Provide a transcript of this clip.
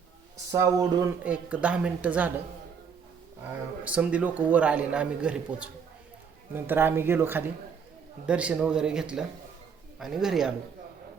सावडून एक 10 मिनटं झालं, समधी लोक वर आले ना, आम्ही घरी पोचलो. नंतर आम्ही गेलो खाली, दर्शन वगैरे घेतलं आणि घरी आलो.